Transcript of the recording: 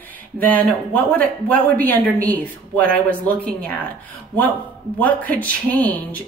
Then what would be underneath what I was looking at? What could change?